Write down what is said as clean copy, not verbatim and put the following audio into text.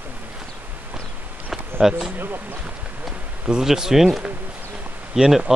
Evet. Kızılcık suyun yeni.